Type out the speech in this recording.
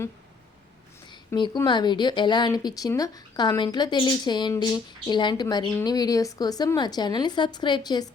మీకు మా వీడియో ఎలా అనిపించిందో కామెంట్లో తెలియచేయండి. ఇలాంటి మరిన్ని వీడియోస్ కోసం మా ఛానల్ని సబ్స్క్రైబ్ చేసుకోండి.